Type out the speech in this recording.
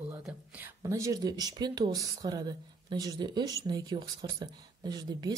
Болады. Мына жерде 3 пен 9 қысқарады. Мына жерде 3, мына екеуі қысқарса, мына жерде 5.